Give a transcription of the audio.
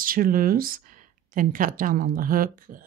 Too loose, then cut down on the hook.